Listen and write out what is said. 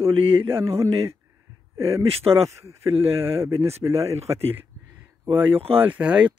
المسؤولية لأنه هن مش طرف بالنسبة للقتيل. ويقال في هاي.